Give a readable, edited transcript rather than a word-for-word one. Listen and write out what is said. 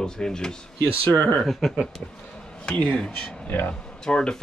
Those hinges. Yes, sir. Huge. Yeah. It's hard to